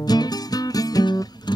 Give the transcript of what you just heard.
(no speech)